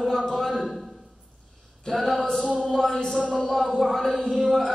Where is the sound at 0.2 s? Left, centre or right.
Centre.